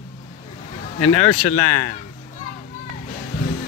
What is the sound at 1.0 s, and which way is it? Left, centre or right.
Speech, left.